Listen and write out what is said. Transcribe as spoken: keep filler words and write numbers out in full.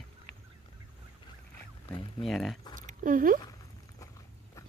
ไหนเนี่ยนะ อือฮึ